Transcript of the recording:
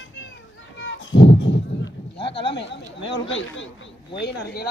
Yaa qalame mee ol ka'i. Wayiin argee.